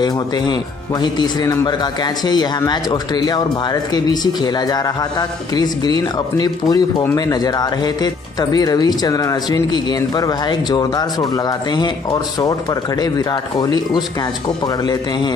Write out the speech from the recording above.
होते हैं। वहीं तीसरे नंबर का कैच है। यह मैच ऑस्ट्रेलिया और भारत के बीच ही खेला जा रहा था। क्रिस ग्रीन अपनी पूरी फॉर्म में नजर आ रहे थे, तभी रविचंद्रन अश्विन की गेंद पर वह एक जोरदार शॉट लगाते हैं और शॉट पर खड़े विराट कोहली उस कैच को पकड़ लेते हैं।